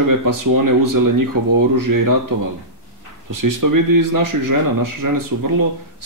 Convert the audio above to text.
Pa su one uzele njihovo oružje i ratovali. To se isto vidi iz naših žena. Naše žene su vrlo